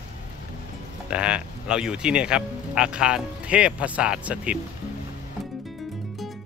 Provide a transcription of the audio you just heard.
นะฮะเราอยู่ที่เนี่ยครับอาคารเทพศาสตร์สถิต